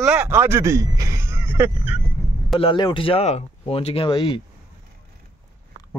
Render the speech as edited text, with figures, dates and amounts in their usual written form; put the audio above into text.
ऐ अज्ज दी। लाले उठ जा, पहुंच गए भाई।